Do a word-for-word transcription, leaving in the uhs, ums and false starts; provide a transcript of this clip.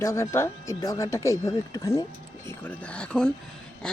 ডগাটা, এই ডগাটাকে এইভাবে একটুখানি ই করে দেওয়া। এখন।